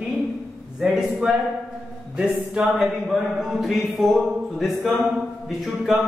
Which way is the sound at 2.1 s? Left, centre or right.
Centre.